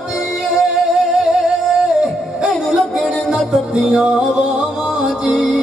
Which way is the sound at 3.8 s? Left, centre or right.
Right.